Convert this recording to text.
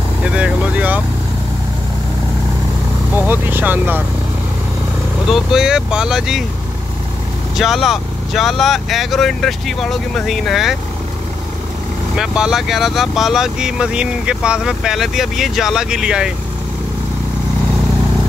ये देख लो जी आप, बहुत ही शानदार। तो दोस्तों ये बालाजी जाला एग्रो इंडस्ट्री वालों की मशीन है। मैं बाला कह रहा था, बाला की मशीन इनके पास में पहले थी, अब ये जाला की लिया है।